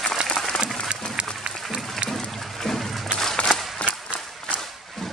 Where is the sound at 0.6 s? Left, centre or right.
Right.